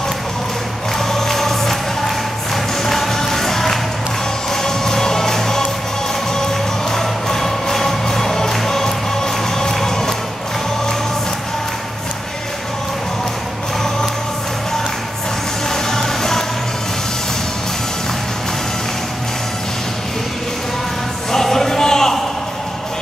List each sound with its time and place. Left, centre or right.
0.9 s music: centre
15.7 s vehicle: centre
21.3 s a sound: centre